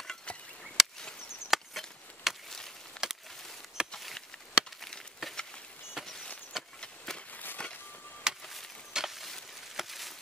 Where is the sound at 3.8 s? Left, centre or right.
Centre.